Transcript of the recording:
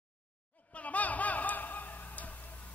Panamá.